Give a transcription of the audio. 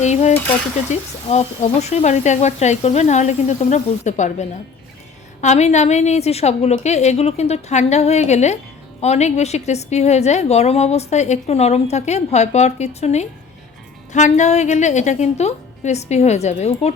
এইভাবে potato chips অবশ্যই বাড়িতে একবার ট্রাই করবে, নাহলে কিন্তু তোমরা বুঝতে পারবে না। আমি নামিয়ে নিয়েছি সবগুলোকে। এগুলো কিন্তু ঠান্ডা হয়ে গেলে অনেক বেশি ক্রিস্পি হয়ে যায়। গরম অবস্থায় একটু নরম থাকে, ভয় পাওয়ার কিচ্ছু নেই। ঠান্ডা হয়ে গেলে এটা কিন্তু ক্রিস্পি হয়ে যাবে। উপর।